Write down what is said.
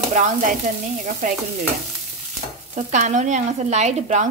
Brown जायसर न्ही हेका फ्राय करून घेवया. सो कांदो न्ही हांगासर लायट ब्रावन.